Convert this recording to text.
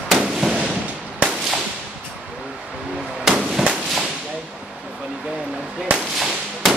Guys, funny guy and nice day.